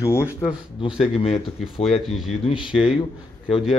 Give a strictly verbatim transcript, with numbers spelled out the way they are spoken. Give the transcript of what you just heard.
Justas de um segmento que foi atingido em cheio, que é o de